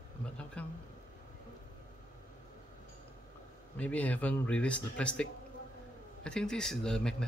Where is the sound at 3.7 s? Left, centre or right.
Centre.